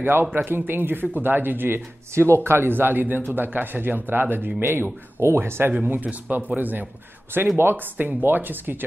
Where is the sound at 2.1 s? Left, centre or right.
Right.